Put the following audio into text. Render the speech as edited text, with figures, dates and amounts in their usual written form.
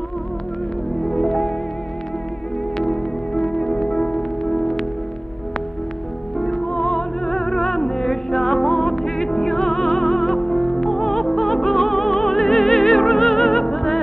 Méchamment tes yeux, en semblant les reflets.